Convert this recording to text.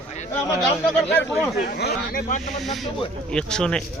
100.